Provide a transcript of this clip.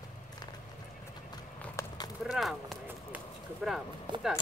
Браво, моя девочка, браво. Итак.